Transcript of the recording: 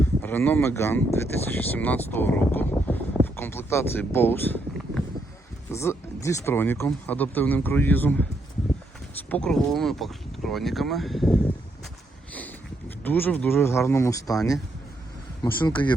Renault Megane 2017 року в комплектації Bose з дістроніком, адаптивним круїзом, з покруговими парктроніками. В дуже-дуже гарному стані. Машинка є.